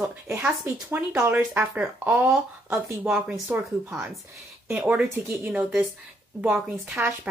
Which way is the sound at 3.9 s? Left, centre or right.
Centre.